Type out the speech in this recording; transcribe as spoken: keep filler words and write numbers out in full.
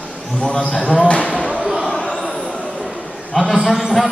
On a trois. Attention, ligne droite.